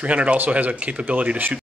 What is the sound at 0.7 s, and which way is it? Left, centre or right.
Speech, right.